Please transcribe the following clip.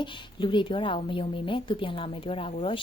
လူတွေပြောတာကိုမယုံပေမဲ့သူပြန်လာမယ်ပြောတာကိုတော့။